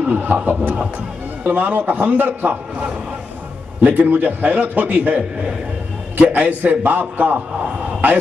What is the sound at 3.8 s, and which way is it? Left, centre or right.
A man's voice, right.